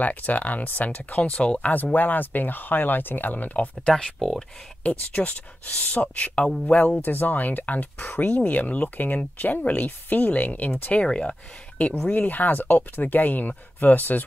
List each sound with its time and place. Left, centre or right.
0.0 s speech: left
1.7 s speech: left
4.2 s speech: centre
4.8 s speech: left
7.0 s speech: left
10.9 s speech: left
12.1 s speech: left